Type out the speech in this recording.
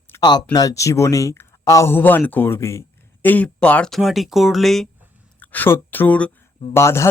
আপনার জীবনে আহ্বান করবে। এই প্রার্থনাটি করলে শত্রুর বাধা।